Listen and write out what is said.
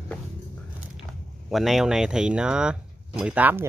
Hoành eo này thì nó 18 nha.